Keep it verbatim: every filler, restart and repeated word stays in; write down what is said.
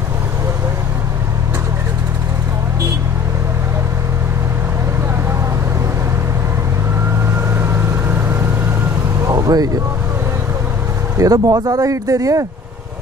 ओ भाई ये तो बहुत ज़्यादा हीट दे रही है।